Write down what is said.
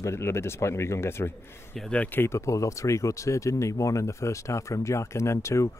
A little bit disappointed we couldn't get through. Yeah, their keeper pulled off three good saves, didn't he? One in the first half from Jack, and then two.